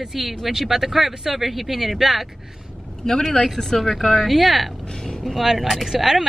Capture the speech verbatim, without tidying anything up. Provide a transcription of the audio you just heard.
He when she bought the car, it was silver and he painted it black. Nobody likes a silver car. Yeah. Well, I don't know. I like so I don't mind.